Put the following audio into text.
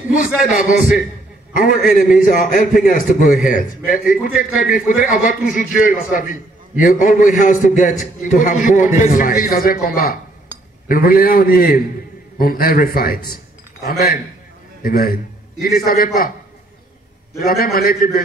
Nous aident à avancer. Our enemies are helping us to go ahead. Mais écoutez très bien, il faudrait avoir toujours Dieu dans sa vie. You always have to get to have Il faut toujours compter God in your life sur lui dans un combat. And rely on Him on every fight. Amen. Amen. Il ne savait pas. De la même manière que